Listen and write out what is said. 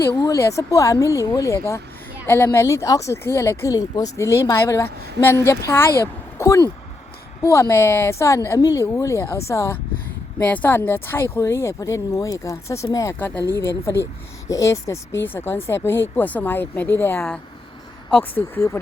Olie, så bruger almindelig olie, ikke? Eller med lidt oksekød eller kyllingbryst, det er lige meget, hvad det var. Men jeg plejer kun bruger med sådan almindelig olie, og så med sådan der thai olie på den måde, ikke? Så smager godt alligevel, fordi jeg elsker at spise grøntsager, jeg behøver ikke bruge så meget med det der oksekød på.